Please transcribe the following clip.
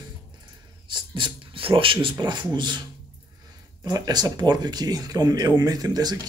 Desfrouxando esse parafuso. Essa porca aqui, que é o mesmo tempo dessa aqui.